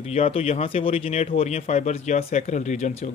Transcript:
या तो यहाँ से वो ओरिजिनेट हो रही हैं फाइबर्स या सैक्रल रीजन से।